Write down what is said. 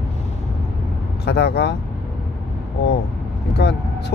가다가 그러니까.